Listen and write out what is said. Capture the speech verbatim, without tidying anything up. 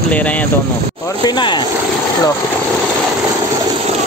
ले रहे हैं दोनों। और पीना है? लो।